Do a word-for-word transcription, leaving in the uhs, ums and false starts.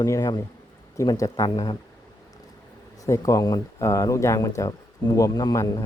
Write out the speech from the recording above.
นี้นะครับนี่ที่มันจะตันนะครับ ไส้กรองมันเอ่อลูกยางมันจะบวมน้ำมันนะครับ